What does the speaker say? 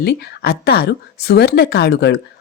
ಹತ್ತಾರು ಸುವರ್ಣ ಕಾಳುಗಳು.